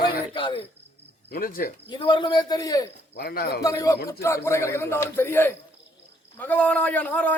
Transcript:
இருக்காது. முடிச்சு. இதுவரையிலுமே தெரியே, எத்தனையோ குற்றா குறைகள் இருந்தாலும் சரியே, பகவானாய நாராயண.